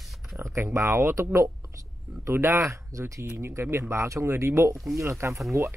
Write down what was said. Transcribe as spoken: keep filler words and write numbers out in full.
Cảnh báo tốc độ tối đa, rồi thì những cái biển báo cho người đi bộ cũng như là cam phạt nguội.